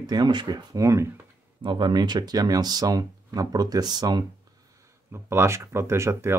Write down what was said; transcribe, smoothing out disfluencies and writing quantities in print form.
Temos perfume. Novamente aqui a menção na proteção do plástico que protege a tela.